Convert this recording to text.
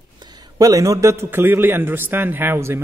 Well, in order to clearly understand how the